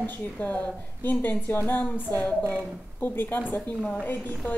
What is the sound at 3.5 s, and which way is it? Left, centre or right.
Speech, centre.